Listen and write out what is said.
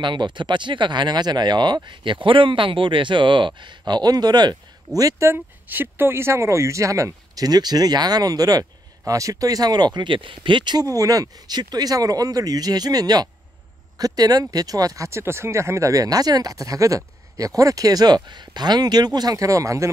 방법, 텃밭이니까 가능하잖아요. 예, 그런 방법으로 해서 온도를 우했던 10도 이상으로 유지하면 저녁 야간 온도를 10도 이상으로, 그러니까 배추 부분은 10도 이상으로 온도를 유지해주면요, 그때는 배추가 같이 또 성장합니다. 왜? 낮에는 따뜻하거든. 예, 그렇게 해서 방결구 상태로 만드는.